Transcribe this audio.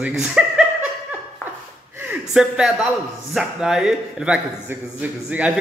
Você pedala, daí ele vai, aí fica.